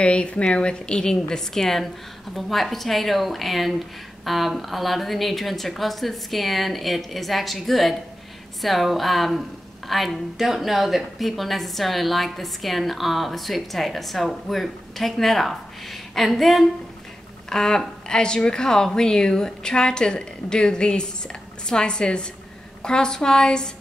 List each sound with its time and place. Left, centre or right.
0.0 s a woman's voice: left
1.5 s a woman's voice: centre
17.5 s a woman's voice: centre